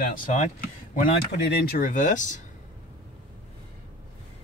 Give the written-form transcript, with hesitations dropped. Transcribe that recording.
Outside. When I put it into reverse,